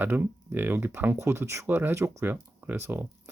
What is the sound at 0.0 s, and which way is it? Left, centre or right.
Speech, right.